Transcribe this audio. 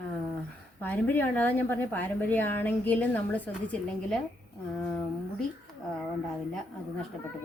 പാരമ്പര്യമാണ്, അതാ ഞാൻ പറഞ്ഞ പാരമ്പര്യമാണെങ്കിലും നമ്മൾ ശ്രദ്ധിച്ചില്ലെങ്കിൽ മുടി ഉണ്ടാവില്ല, അത് നഷ്ടപ്പെട്ടു.